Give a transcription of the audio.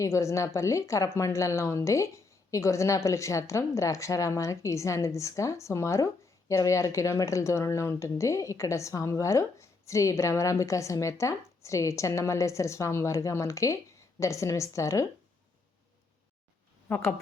ఈ గురజనాపల్లి కరప మండలంలో ఉంది. ఈ గురజనాపల్లి క్షేత్రం ద్రాక్షారామానికి ఈశాన్య దిశగా సుమారు 26 కిలోమీటర్ల దూరంలో ఉంటుంది. ఇక్కడ స్వామివారు శ్రీ భ్రమరాంబిక సమేత శ్రీ చెన్నమల్లేశ్వర స్వామివారిగా మనకి దర్శనమిస్తారు. ఒక.